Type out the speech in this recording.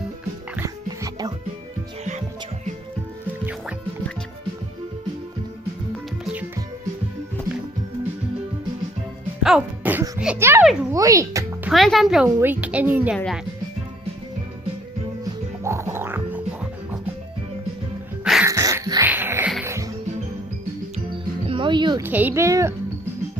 Oh, that was weak. Plenty times are weak, and you know that. Are you okay, Bear?